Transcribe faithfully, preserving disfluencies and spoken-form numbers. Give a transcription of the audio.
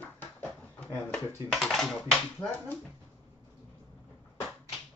And the fifteen sixteen O P C Platinum.